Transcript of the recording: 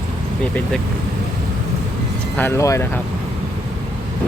นี่เป็นสะพานลอยนะครับ